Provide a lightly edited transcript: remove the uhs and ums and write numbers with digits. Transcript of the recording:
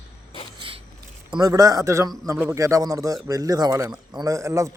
നമ്മളിവിടെ അത്യാവശ്യം നമ്മളിപ്പോൾ കയറ്റാൻ പോകുന്നിടത്ത് വലിയ സവാളയാണ്. നമ്മൾ എല്ലാ.